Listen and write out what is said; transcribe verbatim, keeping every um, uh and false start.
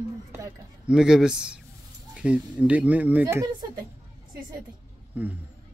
ታውቃለህ። ምግብስ እንዴ? ም- ም- እግዚአብሔር ሰጠኝ ሲሰጠኝ። እም።